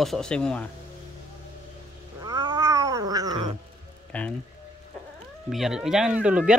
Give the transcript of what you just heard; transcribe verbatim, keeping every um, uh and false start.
Gosok semua. Tuh, kan. Biar jangan dulu, biar.